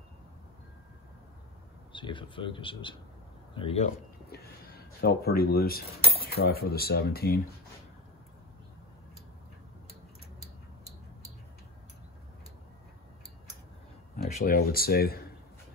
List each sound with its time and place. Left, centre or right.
1.9 s speech: left
4.3 s speech: left
14.1 s speech: left